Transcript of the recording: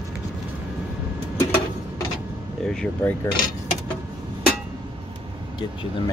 There's your breaker. Get you the